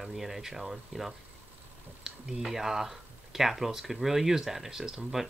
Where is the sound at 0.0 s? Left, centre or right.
Centre.